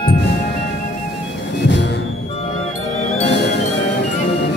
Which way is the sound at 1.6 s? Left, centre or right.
Left.